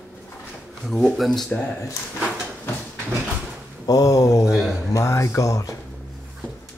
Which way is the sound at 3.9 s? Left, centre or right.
Left.